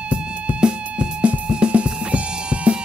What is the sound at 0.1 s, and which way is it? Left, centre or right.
Music, right.